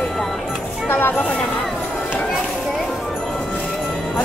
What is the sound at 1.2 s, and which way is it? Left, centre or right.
Speech, centre.